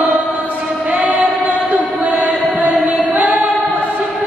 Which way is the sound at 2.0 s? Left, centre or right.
Right.